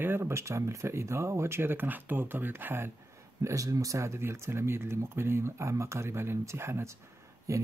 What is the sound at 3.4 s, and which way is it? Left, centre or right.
Speech, right.